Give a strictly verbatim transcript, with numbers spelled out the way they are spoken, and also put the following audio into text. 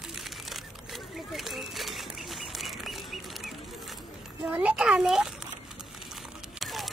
¿Dónde?